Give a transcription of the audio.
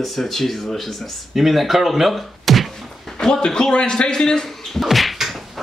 So cheesy deliciousness. You mean that curdled milk? What, the Cool Ranch tastiness?